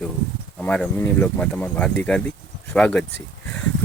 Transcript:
તો અમારા મિની બ્લોગમાં તમારું હાર્દિક હાર્દિક સ્વાગત છે.